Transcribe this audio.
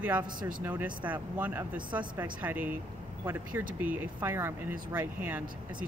The officers noticed that one of the suspects had what appeared to be a firearm in his right hand as he